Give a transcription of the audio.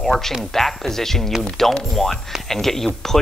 Arching back position you don't want and get you pushed.